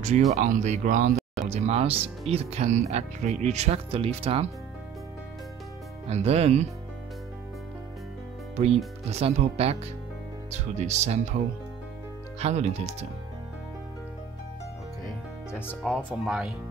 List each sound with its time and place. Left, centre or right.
0.0 s speech: right
1.1 s a sound: centre
1.5 s speech: right
6.0 s speech: right
9.1 s speech: right
15.6 s speech: centre